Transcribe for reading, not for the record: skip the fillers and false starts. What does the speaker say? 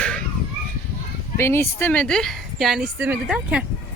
Beni istemedi. Yani istemedi derken.